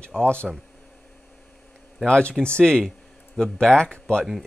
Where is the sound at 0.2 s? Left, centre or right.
Left.